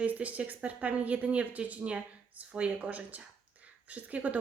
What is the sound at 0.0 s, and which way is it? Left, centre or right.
Speech, right.